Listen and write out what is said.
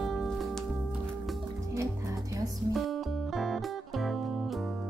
이제 다 되었습니다.